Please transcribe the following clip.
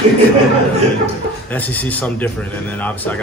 The SEC is something different, and then obviously I got.